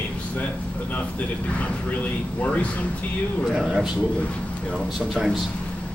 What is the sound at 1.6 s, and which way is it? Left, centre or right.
Speech, left.